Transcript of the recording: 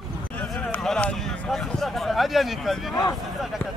Hariya ni kabiri.